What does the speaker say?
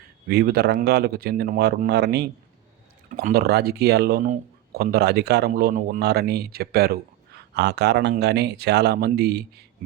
వివిధ రంగాలకు చెందిన వారున్నారని, కొందరు రాజకీయాల్లోనూ, కొందరు అధికారంలోనూ ఉన్నారని చెప్పారు. ఆ కారణంగానే చాలామంది.